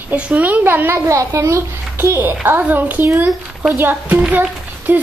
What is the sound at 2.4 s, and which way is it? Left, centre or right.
A woman's voice, right.